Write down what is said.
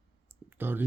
Dördüncü.